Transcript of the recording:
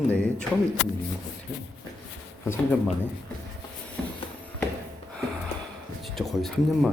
내에 처음 있던 일인 것 같아요. 한 3년 만에. 진짜 거의 3년 만에.